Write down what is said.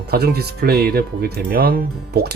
다중 디스플레이를 보게 되면 복제.